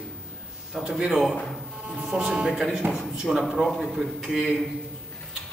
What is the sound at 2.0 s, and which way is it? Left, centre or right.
Speech, centre.